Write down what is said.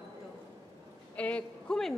Come